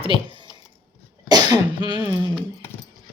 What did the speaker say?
3.